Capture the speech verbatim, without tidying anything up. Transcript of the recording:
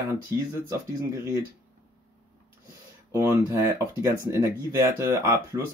Garantie sitzt auf diesem Gerät. Und äh, auch die ganzen Energiewerte, A plus.